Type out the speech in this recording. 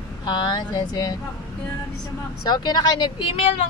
Ah, sige, sige. Ma'am, okay na namin siya, ma'am. So okay na kay nag-email man.